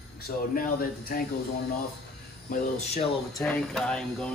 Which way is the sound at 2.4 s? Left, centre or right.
Left.